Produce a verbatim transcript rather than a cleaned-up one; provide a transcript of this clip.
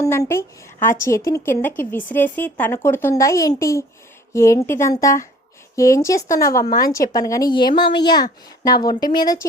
ఉందంటే ఆ చేతిని కిందకి విసిరేసి తన కొడుతుందా ఏంటి? ఏంటిదంతా, ఏం చేస్తున్నావమ్మా అని చెప్పాను. కానీ ఏ మామయ్య నా ఒంటి మీద.